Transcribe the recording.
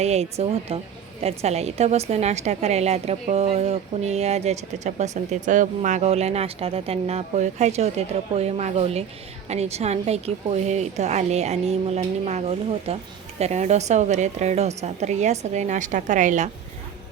यायचं होतं. तर चला इथं बसलो नाश्ता करायला. तर कुणी ज्याच्या त्याच्या पसंतीचं मागवलं नाश्ता. तर त्यांना पोहे खायचे होते, तर पोहे मागवले आणि छानपैकी पोहे इथं आले आणि मुलांनी मागवलं होतं तर डोसा वगैरे, तर डोसा. तर या सगळे नाश्ता करायला.